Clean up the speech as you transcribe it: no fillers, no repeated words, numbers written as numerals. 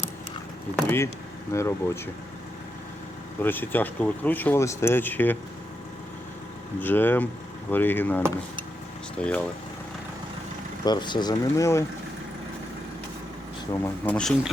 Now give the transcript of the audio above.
І дві неробочі. До речі, тяжко викручували, стоять ще GM оригінальні стояли. Тепер все замінили. Все, на машинці.